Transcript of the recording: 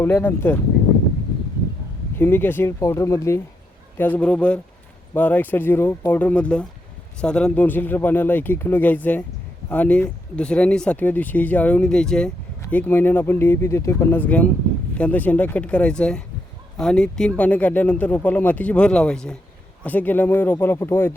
लावल्यानंतर humic acid पावडरमधली, त्याचबरोबर 12-61-0 पावडरमधलं साधारण 200 लिटर पाण्याला 1-1 किलो घ्यायचं आहे आणि दुसऱ्यानी सातव्या दिवशी ही जी आळवणी द्यायची आहे. एक महिन्यानं आपण DAP देतो आहे 50 ग्रॅम. त्यानंतर शेंडा कट करायचा आहे आणि 3 पानं काढल्यानंतर रोपाला मातीची भर लावायची आहे. असं केल्यामुळे रोपाला फुटवा येतो.